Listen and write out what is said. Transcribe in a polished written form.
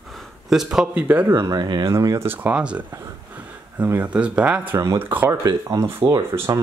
This puppy bedroom right here, and then we got this closet. And then we got this bathroom with carpet on the floor for some